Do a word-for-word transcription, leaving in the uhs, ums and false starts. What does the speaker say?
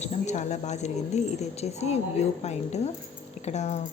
దర్శనం చాలా బాగా జరిగింది. ఇది వచ్చేసి వ్యూ పాయింట్. ఇక్కడ.